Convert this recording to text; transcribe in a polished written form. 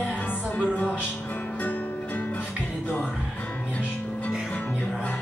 Заброшен в коридор между мирами.